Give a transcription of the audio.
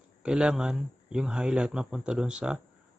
Kailangan yung highlight mapunta doon sa